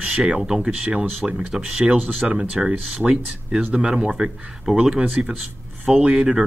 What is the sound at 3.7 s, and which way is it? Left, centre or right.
Speech, centre.